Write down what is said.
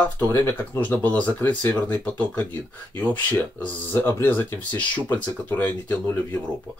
В то время как нужно было закрыть Северный поток-1 и вообще обрезать им все щупальцы, которые они тянули в Европу.